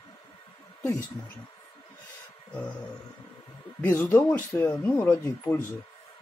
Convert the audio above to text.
То есть можно. Без удовольствия, но ради пользы.